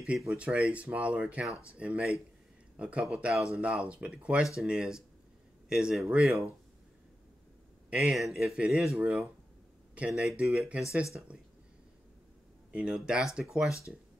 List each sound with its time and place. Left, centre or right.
0.3 s speech: centre
1.5 s speech: left
1.8 s speech: centre
7.9 s speech: centre
8.2 s speech: centre
9.0 s speech: centre
9.9 s speech: centre
12.7 s speech: centre
13.7 s speech: left